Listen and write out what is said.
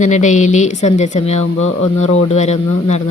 ഇങ്ങനെ ഡെയിലി സന്ധ്യാസമയമാകുമ്പോൾ ഒന്ന് റോഡ് വരെ ഒന്ന് നടന്ന്.